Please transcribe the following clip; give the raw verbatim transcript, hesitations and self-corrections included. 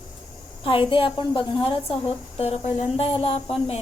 फायदे आपण बघणारच आहोत. तर पहिल्यांदा याला आपण.